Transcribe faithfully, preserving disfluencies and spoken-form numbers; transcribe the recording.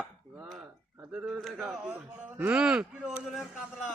হুম।